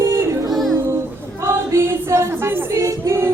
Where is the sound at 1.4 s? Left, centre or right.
Right.